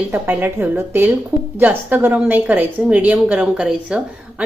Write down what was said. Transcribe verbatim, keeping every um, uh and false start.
तपायला ठेवलं. तेल खूप जास्त गरम नाही करायचं, मीडियम गरम करायचं.